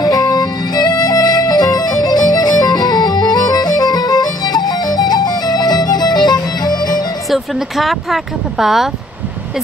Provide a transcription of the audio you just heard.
So from the car park up above, there's